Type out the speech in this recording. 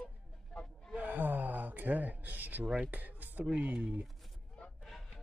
Okay, strike three.